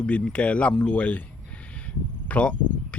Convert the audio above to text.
บินแกร่ำรวย เพราะ